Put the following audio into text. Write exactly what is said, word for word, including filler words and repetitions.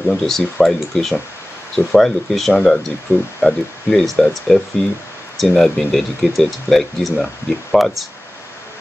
Going to see file location. So file location at the pro at the place that everything has been dedicated, like this now, the part.